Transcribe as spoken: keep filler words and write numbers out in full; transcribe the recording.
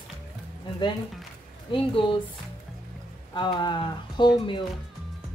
And then in goes our wholemeal.